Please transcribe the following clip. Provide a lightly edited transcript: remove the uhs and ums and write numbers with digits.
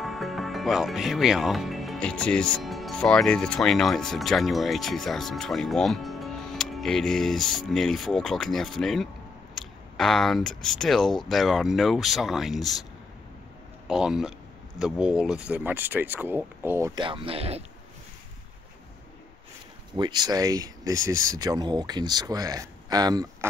Well, here we are. It is Friday the 29th of January 2021. It is nearly 4 o'clock in the afternoon, and still there are no signs on the wall of the Magistrates' Court or down there which say this is Sir John Hawkins Square.